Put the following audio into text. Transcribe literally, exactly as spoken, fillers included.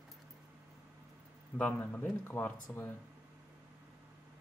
Данная модель кварцевая.